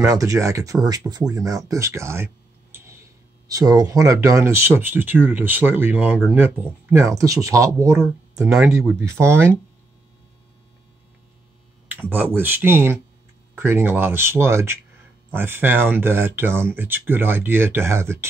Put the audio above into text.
Mount the jacket first before you mount this guy. So what I've done is substituted a slightly longer nipple. Now, if this was hot water, the 90 would be fine. But with steam creating a lot of sludge, I found that it's a good idea to have a